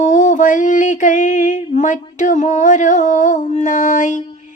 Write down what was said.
പൂവല്ലികൾ മറ്റുമോരോന്നായി.